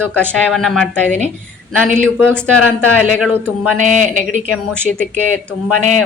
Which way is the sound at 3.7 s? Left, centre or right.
Right.